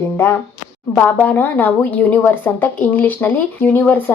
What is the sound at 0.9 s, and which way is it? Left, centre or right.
A woman's voice, left.